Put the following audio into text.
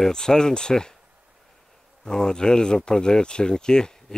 Саженцы. Вот, Железов продает черенки.